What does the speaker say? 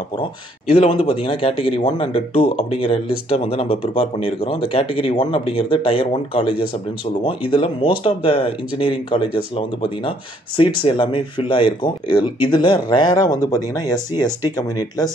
போகிறோம். இதில் வந்து பார்த்தீங்கன்னா கேட்டகரி 1 அண்ட் 2 அப்படிங்கிற லிஸ்ட்டை வந்து நம்ம ப்ரிப்பேர் பண்ணியிருக்கிறோம். இந்த கேட்டகரி 1 அப்படிங்கிறது டயர் 1 காலேஜஸ் அப்படின்னு சொல்லுவோம். இதில் most of the engineering காலேஜஸில் வந்து பார்த்தீங்கன்னா சீட்ஸ் எல்லாமே ஃபில் ஆகிருக்கும். இதில் ரேராக வந்து பார்த்தீங்கன்னா எஸ்சி எஸ்டி கம்யூனிட்டியில்.